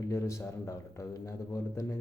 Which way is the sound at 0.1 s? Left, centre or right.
Left.